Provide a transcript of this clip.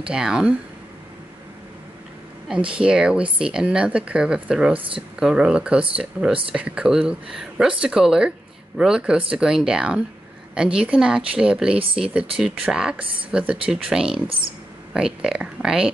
Down. And here we see another curve of the roller coaster going down. And you can actually, I believe, see the two tracks for the two trains right there, right?